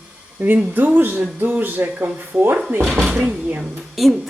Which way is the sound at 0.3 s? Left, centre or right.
Right.